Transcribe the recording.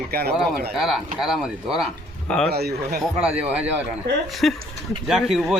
ધોરામાંથી કારા, કારામાંથી ધોરા. કોકડા જેવો હે જવા ટાણે. જાખી ઊભો.